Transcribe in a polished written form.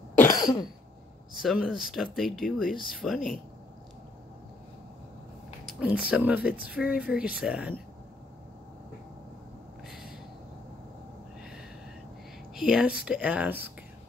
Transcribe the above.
Some of the stuff they do is funny. And some of it's very, very sad. He has to ask.